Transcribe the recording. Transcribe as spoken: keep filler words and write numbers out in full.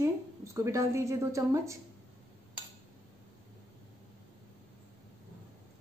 उसको भी डाल दीजिए दो चम्मच।